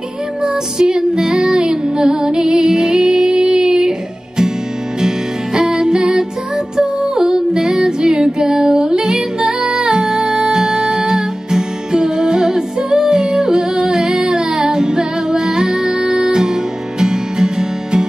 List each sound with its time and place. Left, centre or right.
0.4 s music: right
5.0 s music: right
7.2 s music: centre
13.1 s yodeling: right
14.2 s music: right